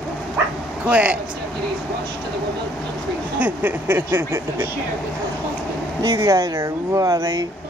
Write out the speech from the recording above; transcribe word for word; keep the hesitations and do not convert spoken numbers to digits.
Quit. Deputies rushed to the remote country home that Teresa shared with her husband. You guys are funny.